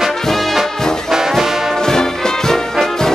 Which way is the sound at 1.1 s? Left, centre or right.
Centre.